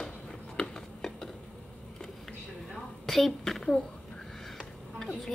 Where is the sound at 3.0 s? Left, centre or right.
Centre.